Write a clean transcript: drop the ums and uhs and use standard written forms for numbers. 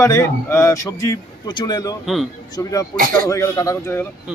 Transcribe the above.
সবজি তো চলে এলো, সবজিটা পরিষ্কার হয়ে গেল, কাটা হয়ে গেল।